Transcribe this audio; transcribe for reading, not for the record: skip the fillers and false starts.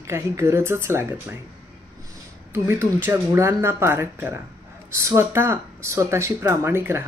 काही गरजच लागत नाही. तुम्ही तुमच्या गुणांना पारख करा, स्वतः स्वतःशी प्रामाणिक राहा.